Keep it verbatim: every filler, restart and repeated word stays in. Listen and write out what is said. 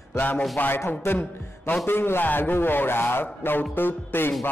Là một vài thông tin. Đầu tiên là Google đã đầu tư tiền vào.